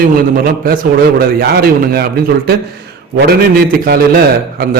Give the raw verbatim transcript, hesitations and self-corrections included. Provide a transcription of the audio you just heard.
இவங்க இந்த மாதிரிலாம் பேச விடவே கூடாது, யார் இவனுங்க அப்படின்னு சொல்லிட்டு உடனே நேற்று காலையில் அந்த.